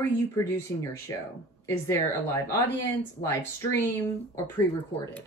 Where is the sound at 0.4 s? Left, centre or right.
Left.